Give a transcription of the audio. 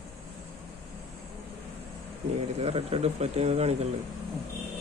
Needle correct deflect ചെയ്യുന്നത് കാണിക്കല്ലേ.